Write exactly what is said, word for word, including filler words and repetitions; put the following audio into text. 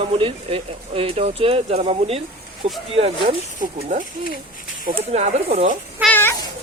মামুনির এ- এ- এটা হচ্ছে যারা মামুনির খুব প্রিয় একজন কুকুর না? ওকে তুমি আদর করো? হ্যাঁ।